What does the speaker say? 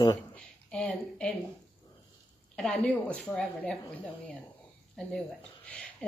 And I knew it was forever and ever with no end. I knew it. And